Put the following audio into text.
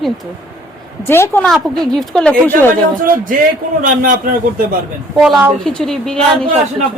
কিন্তু যে কোনো আপুকে গিফট করলে খুশি হয়ে যাবে। যে কোনো রান্না আপনারা করতে পারবেন, পোলাও, খিচুড়ি, বিরিয়ানি সব। আসেন।